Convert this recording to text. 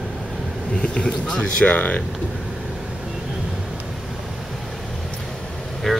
She's shy. Here's